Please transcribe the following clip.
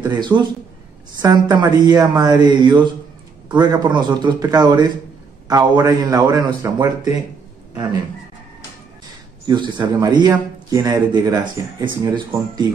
Jesús. Santa María, Madre de Dios, ruega por nosotros pecadores, ahora y en la hora de nuestra muerte. Amén. Dios te salve María, llena eres de gracia, el Señor es contigo.